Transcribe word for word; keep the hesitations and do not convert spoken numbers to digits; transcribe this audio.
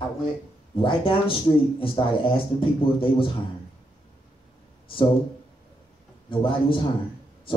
I went right down the street and started asking people if they was hiring. So nobody was hiring. So